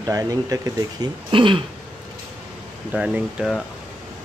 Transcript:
ডাইনিংটাকে দেখি, ডাইনিংটা।